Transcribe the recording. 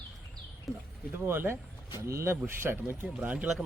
ഇതുപോലെ നല്ല ബുഷായിട്ട് നോക്കി ബ്രാഞ്ചുകളൊക്കെ.